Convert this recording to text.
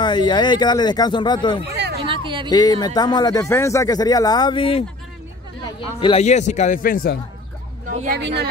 Y ahí hay que darle descanso un rato. Y metamos a la defensa, que sería la Abby y la Jessica, defensa. Y ya vino.